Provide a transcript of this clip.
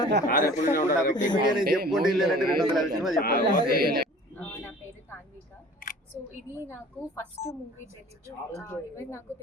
Sir ఎప్పుడు నా Wikipedia నేను చెప్పుకుంటూ వెళ్ళానంటే 250 సినిమాలు చెప్పాను. నా పేరు తాన్విక. సో ఇది నాకు first movie Telugu. Even నాకు.